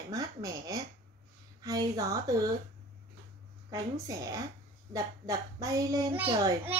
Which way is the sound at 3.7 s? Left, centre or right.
Centre.